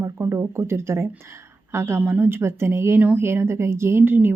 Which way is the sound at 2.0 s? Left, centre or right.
Right.